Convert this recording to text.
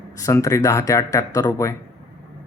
संत्री 10 ते 78 रुपये.